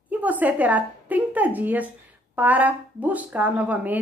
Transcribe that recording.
E você terá 30 dias para buscar novamente.